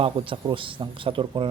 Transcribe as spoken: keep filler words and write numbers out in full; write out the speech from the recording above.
Bakod sa krus ng sa Turko.